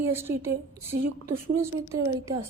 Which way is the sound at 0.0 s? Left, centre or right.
Centre.